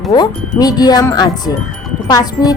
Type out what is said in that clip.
Medium আছে। 5 minute.